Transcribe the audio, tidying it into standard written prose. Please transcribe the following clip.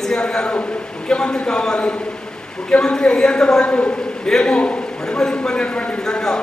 కేసీఆర్ గారు ముఖ్యమంత్రి కావాలి. ముఖ్యమంత్రి అయ్యేంత వరకు మేము మడిమదిప్పనేటువంటి విధంగా.